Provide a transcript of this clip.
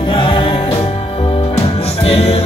Still.